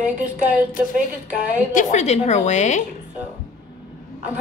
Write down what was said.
Vegas guy, the Vegas guy. Different in her way. So.